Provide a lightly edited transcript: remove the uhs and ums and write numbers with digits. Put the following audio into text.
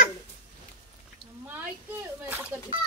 അമ്മായിക്ക്.